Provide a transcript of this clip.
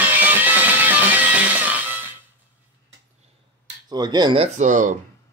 So again, that's a